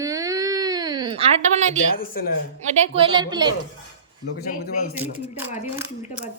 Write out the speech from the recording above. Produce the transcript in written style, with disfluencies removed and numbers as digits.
আরেকটা বানাই দি। দেখা যাচ্ছে না। এটা কোয়েলের প্লেট। লোকেশন খুঁজে পাওয়া যাচ্ছে না। চুলটা বাঁধি, আমার চুলটা বাঁধ।